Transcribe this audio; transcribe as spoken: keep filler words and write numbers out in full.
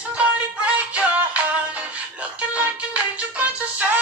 Somebody break your heart. Looking like an angel, but you're.